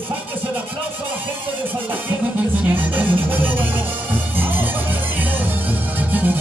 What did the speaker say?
Saques el aplauso a la gente de Salvatierra, que siempre es hijo de lo bueno. Vamos a ver el tiro.